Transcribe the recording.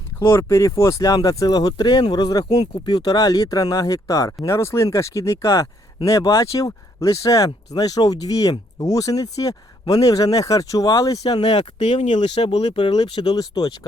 Хлорпірифос лямбда цилаготрин в розрахунку 1,5 літра на гектар. На рослинках шкідника не бачив, лише знайшов дві гусениці. Вони вже не харчувалися, не активні, лише були прилипші до листочка.